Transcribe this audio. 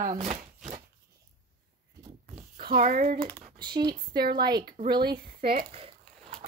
Card sheets. They're like really thick.